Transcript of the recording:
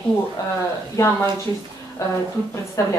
Яку я маю честь тут представляти.